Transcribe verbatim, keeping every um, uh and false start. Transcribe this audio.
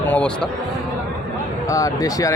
অবস্থা। আর দেশি আর।